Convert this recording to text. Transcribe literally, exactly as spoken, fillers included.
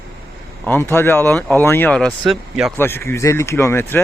Antalya Alanya arası yaklaşık yüz elli kilometre.